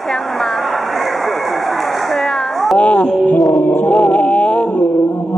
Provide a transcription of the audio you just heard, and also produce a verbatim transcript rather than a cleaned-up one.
枪了吗？是有进去吗？对啊。